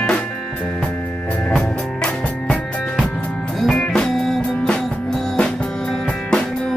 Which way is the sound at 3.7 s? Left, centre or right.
Centre.